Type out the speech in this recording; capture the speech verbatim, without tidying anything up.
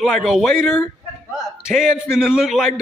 Like a waiter. Ted finna look like